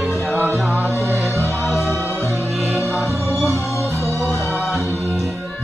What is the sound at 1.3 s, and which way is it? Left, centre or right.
Music, right.